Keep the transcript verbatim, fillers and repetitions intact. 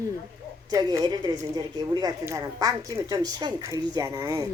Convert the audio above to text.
저기 예를 들어서 이제 이렇게 우리 같은 사람 빵 찌면 좀 시간이 걸리잖아.